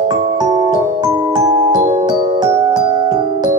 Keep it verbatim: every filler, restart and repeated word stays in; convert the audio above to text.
(no speech)